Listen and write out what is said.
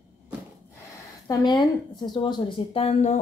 También se estuvo solicitando